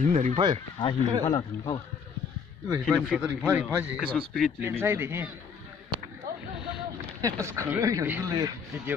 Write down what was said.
Hina ringphai. Hi ringphāla, ringphāla. Iva hi ringphā, ringphā ji. Christmas spirit le. Sai de hi.